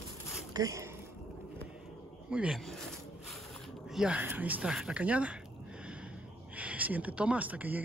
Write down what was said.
Ok. Muy bien. Ya, ahí está la cañada. Siguiente toma hasta que llegue.